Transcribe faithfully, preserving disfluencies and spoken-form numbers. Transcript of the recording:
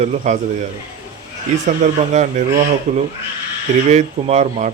హాజరయ్యారు. ఈ సందర్భంగా నిర్వాహకులు త్రివేద్ కుమార్.